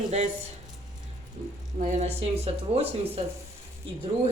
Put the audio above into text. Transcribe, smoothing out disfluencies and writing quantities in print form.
Десь, мабуть, 70-80 і другий.